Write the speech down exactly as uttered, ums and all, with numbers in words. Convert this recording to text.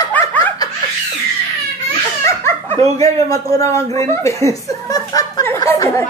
Dugay may matunaw ang green peas.